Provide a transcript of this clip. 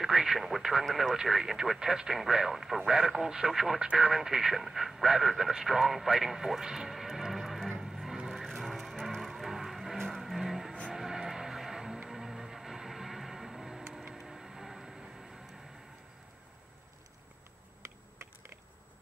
Integration would turn the military into a testing ground for radical social experimentation rather than a strong fighting force.